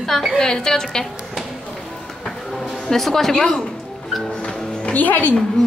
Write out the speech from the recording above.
자, 내가 이제 찍어줄게. 네, 수고하시고요. 이혜린.